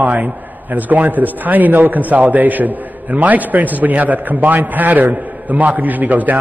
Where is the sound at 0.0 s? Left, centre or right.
Right.